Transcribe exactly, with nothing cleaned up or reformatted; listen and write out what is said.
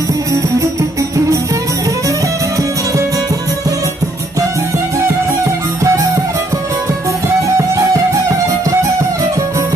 (no speech)